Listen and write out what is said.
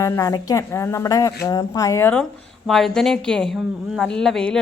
നനയ്ക്കാൻ നമ്മുടെ പയറും വഴുതനയൊക്കെ നല്ല വെയിൽ.